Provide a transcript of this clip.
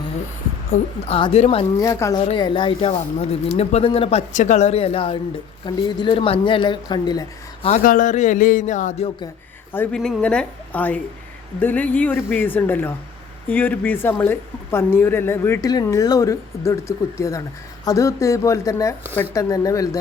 ആദ്യം ഒരു മഞ്ഞ കളറ് ഇല ആയിട്ടാണ് വന്നത്. പിന്നെ ഇപ്പോൾ ഇതിങ്ങനെ പച്ച കളറ് ഇല ഉണ്ട്. കണ്ടി ഇതിലൊരു മഞ്ഞ ഇല കണ്ടില്ലേ, ആ കളറ് ഇലയായിരുന്നു ആദ്യമൊക്കെ. അത് പിന്നെ ഇങ്ങനെ ആയി. ഇതിൽ ഈ ഒരു പീസ് ഉണ്ടല്ലോ, ഈ ഒരു പീസ് നമ്മൾ പന്നിയൂരല്ല വീട്ടിലുള്ള ഒരു ഇതെടുത്ത് കുത്തിയതാണ്. അത് ഇതേപോലെ തന്നെ പെട്ടെന്ന് തന്നെ വലുതായി.